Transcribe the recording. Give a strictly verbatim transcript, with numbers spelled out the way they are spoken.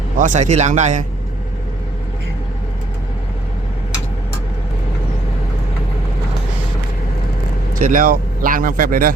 อ๋อใส่ที่หลังได้ฮะ เสร็จแล้วล้างน้ำแฟบเลยเด้อ